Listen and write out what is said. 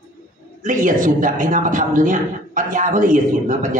ละเอียดสุดอะไอ้นามธรรมตัวเนี้ยปัญญาก็ละเอียดสุดนะปัญญา